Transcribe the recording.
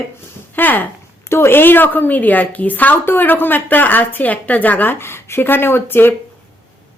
হ্যাঁ, তো এই রকমেরই আর কি। সাউথেও এরকম একটা আছে একটা জায়গায়, সেখানে হচ্ছে।